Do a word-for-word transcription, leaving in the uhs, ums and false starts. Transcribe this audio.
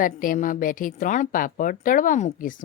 તેમાં બેથી ત્રણ પાપડ તળવા મૂકીશું.